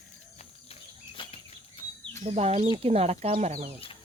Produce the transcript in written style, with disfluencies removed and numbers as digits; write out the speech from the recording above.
ഇത് ബാമിക്ക് നടക്കാൻ വരണം.